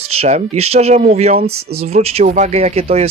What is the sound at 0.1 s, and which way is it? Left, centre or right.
Speech, right.